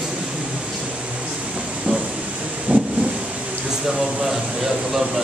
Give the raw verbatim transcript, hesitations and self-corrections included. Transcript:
تسلم أبو ماهر، حياك الله.